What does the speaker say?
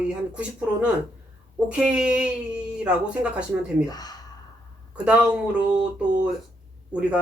한 90%는 오케이라고 생각하시면 됩니다. 그 다음으로 또 우리가